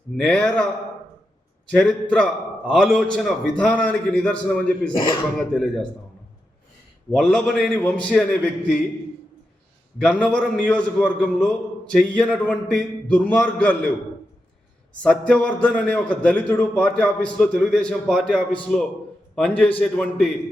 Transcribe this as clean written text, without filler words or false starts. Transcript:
నేర చరిత్ర ఆలోచన విధానానికి నిదర్శనం అని చెప్పి సందర్భంగా తెలియజేస్తా ఉన్నాం. వల్లభనేని వంశీ అనే వ్యక్తి గన్నవరం నియోజకవర్గంలో చెయ్యనటువంటి దుర్మార్గాలు లేవు. సత్యవర్ధన్ అనే ఒక దళితుడు పార్టీ ఆఫీస్లో, తెలుగుదేశం పార్టీ ఆఫీస్లో పనిచేసేటువంటి